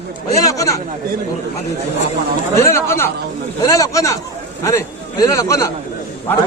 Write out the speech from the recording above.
15 ఒక్కనా, 15 ఒక్కనా, 15 ఒక్కనా, అనే 15 ఒక్కనా.